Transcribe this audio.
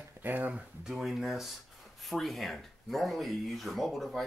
Am doing this freehand. Normally you use your mobile device.